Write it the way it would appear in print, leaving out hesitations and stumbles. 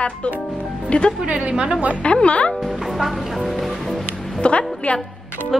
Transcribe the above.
Satu. Dia tuh udah di 56, woy. Emang? Tuh kan, lihat. Lu.